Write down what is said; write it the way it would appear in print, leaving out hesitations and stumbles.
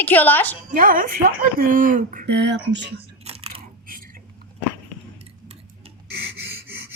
Çekiyorlar. Ya öf, yapmadık. Ne yapmışlar?